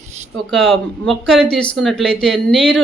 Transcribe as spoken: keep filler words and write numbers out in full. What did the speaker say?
ఒక మొక్కని తీసుకున్నట్లయితే నీరు.